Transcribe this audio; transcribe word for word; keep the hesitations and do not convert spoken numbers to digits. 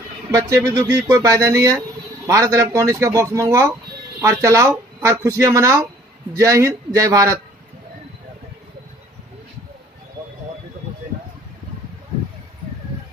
बच्चे भी दुखी, कोई फायदा नहीं है। भारत इलेक्ट्रॉनिक्स का बॉक्स मंगवाओ और चलाओ और खुशियां मनाओ। जय हिंद, जय भारत।